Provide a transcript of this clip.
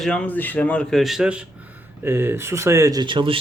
Yapacağımız işlem arkadaşlar, su sayacı.